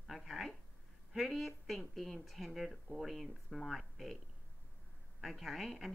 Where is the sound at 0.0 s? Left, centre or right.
Centre.